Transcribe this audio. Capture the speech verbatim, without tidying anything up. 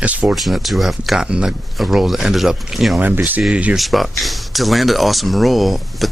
It's fortunate to have gotten a, a role that ended up, you know, N B C, huge spot, to land an awesome role. But